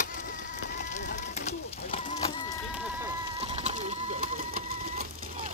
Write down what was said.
아니, 한 이 정도, 아니, 이 정도는 괜찮잖아. 이거 어딘지 알잖아.